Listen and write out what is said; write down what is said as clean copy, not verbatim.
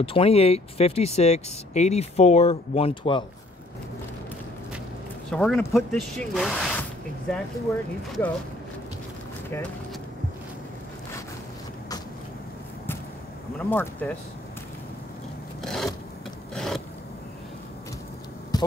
28, 56, 84, 112. So we're gonna put this shingle exactly where it needs to go. Okay. I'm gonna mark this.